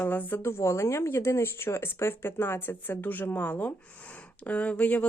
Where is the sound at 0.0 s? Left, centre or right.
Left.